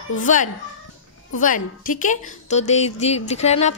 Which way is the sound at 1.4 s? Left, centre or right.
Left.